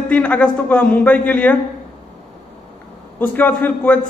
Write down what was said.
3 अगस्त को है मुंबई के लिए। उसके बाद फिर कुवैत।